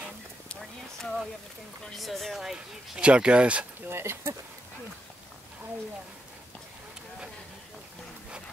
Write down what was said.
Corneas. Oh, you have a thin cornea. So they're like, you can't Good job, guys. Do it.